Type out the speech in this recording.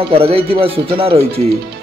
କରାଯାଇଥିବା ସୂଚନା ରହିଛି।